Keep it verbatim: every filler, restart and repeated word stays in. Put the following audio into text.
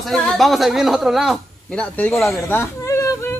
Vamos a vivir en otro lado. Mira, te digo la verdad.